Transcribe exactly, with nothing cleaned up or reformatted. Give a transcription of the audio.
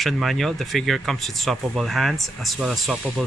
Manual, the figure comes with swappable hands as well as swappable.